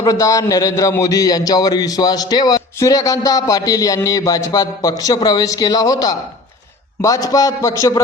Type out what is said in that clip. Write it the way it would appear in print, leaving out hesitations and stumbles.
पंतप्रधान नरेंद्र मोदी यांच्यावर विश्वास ठेवत सूर्यकांता पाटील यांनी भाजपात पक्षप्रवेश केला होता. भाजपात पक्षप्रवेश.